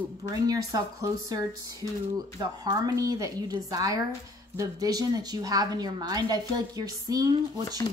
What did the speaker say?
Bring yourself closer to the harmony that you desire, the vision that you have in your mind. I feel like you're seeing what you